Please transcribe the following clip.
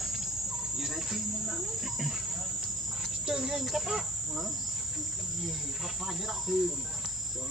Giờ này tin nó. Chân anh cắt á. Hả? Gì? Học phải nhớ đạo.